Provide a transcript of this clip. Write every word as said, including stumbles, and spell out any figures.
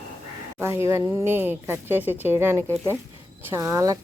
ఇవన్నీ కట్ చేసి చేయడానికైతే చాలా.